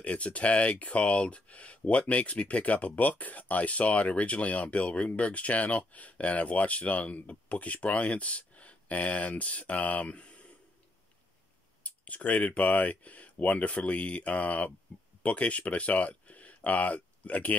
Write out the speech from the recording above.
It's a tag called What Makes Me Pick Up a Book. I saw it originally on Bill Rootenberg's channel, and I've watched it on Bookish Bryant's, and it's created by Wonderfully Bookish, but I saw it again.